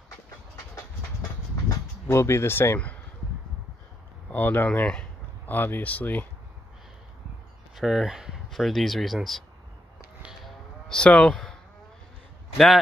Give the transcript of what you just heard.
will be the same all down there, obviously, for these reasons. So that